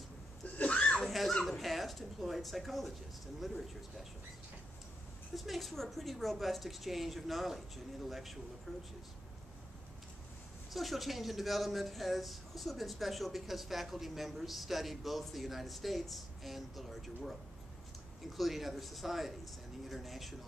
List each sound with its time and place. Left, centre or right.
0.6 s a sound: left
1.0 s speech: centre
5.3 s speech: centre
10.7 s speech: centre